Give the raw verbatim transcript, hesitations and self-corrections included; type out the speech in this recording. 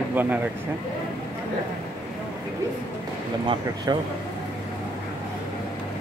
বানায় রাখছে মার্কেট সব।